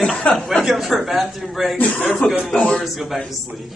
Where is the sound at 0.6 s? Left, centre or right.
Centre.